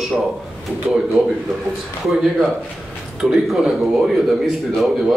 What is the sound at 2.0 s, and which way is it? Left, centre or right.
A man's voice, centre.